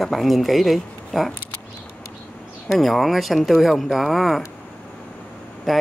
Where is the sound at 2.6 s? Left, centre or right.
Centre.